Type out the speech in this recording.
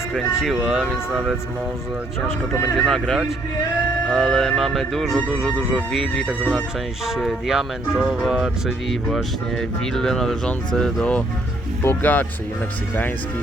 Skręciła, więc nawet może ciężko to będzie nagrać, ale mamy dużo, dużo, dużo willi, tak zwana część diamentowa, czyli właśnie wille należące do bogaczy meksykańskich.